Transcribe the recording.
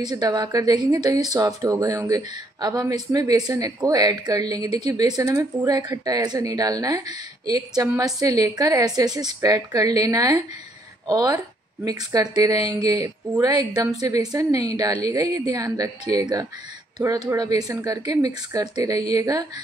इसे दबा कर देखेंगे तो ये सॉफ्ट हो गए होंगे। अब हम इसमें बेसन को ऐड कर लेंगे। देखिए बेसन हमें पूरा इकट्ठा ऐसा नहीं डालना है, एक चम्मच से लेकर ऐसे ऐसे स्प्रेड कर लेना है और मिक्स करते रहेंगे। पूरा एकदम से बेसन नहीं डालिएगा, ये ध्यान रखिएगा। थोड़ा थोड़ा बेसन करके मिक्स करते रहिएगा।